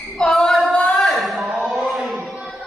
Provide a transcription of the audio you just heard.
Ôi ôi rồi.